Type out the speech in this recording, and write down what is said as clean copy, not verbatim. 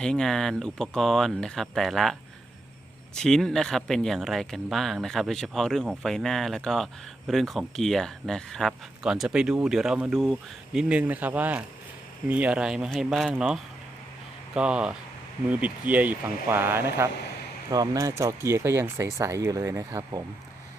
ช้งานอุปกรณ์นะครับ แต่ละ ชิ้นนะครับเป็นอย่างไรกันบ้างนะครับ โดยเฉพาะเรื่องของไฟหน้าแล้วก็เรื่องของเกียร์นะครับ ก่อนจะไปดูเดี๋ยวเรามาดูนิดนึงนะครับว่า มีอะไรมาให้บ้างเนาะ ก็มือบิดเกียร์อยู่ฝั่งขวานะครับ พร้อมหน้าจอเกียร์ก็ยังใสๆอยู่เลยนะครับผม